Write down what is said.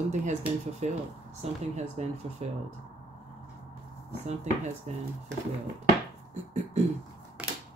Something has been fulfilled. Something has been fulfilled. Something has been fulfilled.